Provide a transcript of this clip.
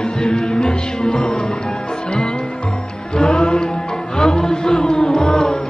المشوار صار أو زوار.